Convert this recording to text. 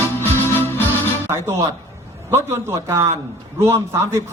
สายตรวจ รถยนต์ตรวจการรวม 30